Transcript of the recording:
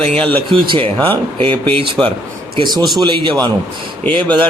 અહીંયા લખ્યું છે, હા, એ પેજ પર કે શું શું લઈ જવાનું એ બધા.